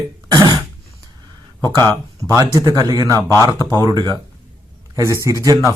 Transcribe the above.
ఒక బాధ్యత కలిగిన భారత పౌరుడిగా, as a citizen of